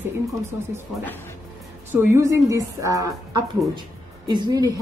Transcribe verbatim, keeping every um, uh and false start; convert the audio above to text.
Income sources for them. So using this uh, approach is really.